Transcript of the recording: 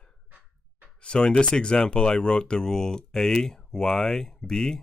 So in this example, I wrote the rule A, Y, B.